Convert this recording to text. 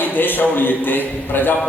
ಈ ದೇಶ ಉಳಿಯುತ್ತೆ, ಪ್ರಜಾಪ್ರಭುತ್ವ.